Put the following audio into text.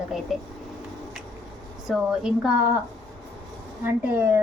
అయితే. సో ఇంకా అంటే.